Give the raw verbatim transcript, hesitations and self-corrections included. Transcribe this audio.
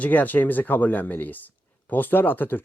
Gerçeğimizi kabullenmeliyiz. Poster Atatürk.